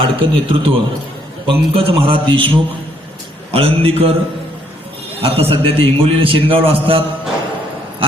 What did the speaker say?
लाडकं नेतृत्व पंकज महाराज देशमुख आळंदीकर, आता सध्या ते हिंगोलीला शेनगावला असतात.